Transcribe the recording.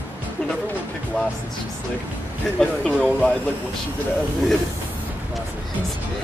Whenever we pick last, it's just like a thrill ride. Like, what's she gonna end with? Classic.